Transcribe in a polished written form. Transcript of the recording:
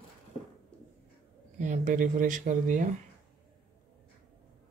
यहाँ पे रिफ्रेश कर दिया।